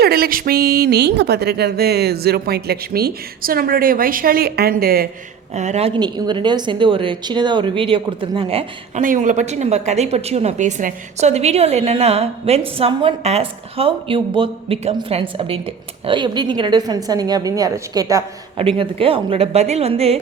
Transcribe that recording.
லக்ஷ்மி, நீங்கள் பார்த்துருக்கிறது 0 point Lakshmi. So நம்மளுடைய Vaishali and Ragini இவங்க ரெண்டு பேரும் சேர்ந்து ஒரு சின்னதாக ஒரு வீடியோ கொடுத்துருந்தாங்க. ஆனால் இவங்களை பற்றி நம்ம கதை பற்றியும் நான் பேசுகிறேன். ஸோ அந்த வீடியோவில் என்னென்னா, when someone ask how you both become friends அப்படின்ட்டு, அதாவது எப்படி நீங்கள் ரெண்டு பேரும் ஃப்ரெண்ட்ஸாக நீங்கள் அப்படின்னு யாராச்சும் கேட்டால் அப்படிங்கிறதுக்கு அவங்களோட பதில் வந்து,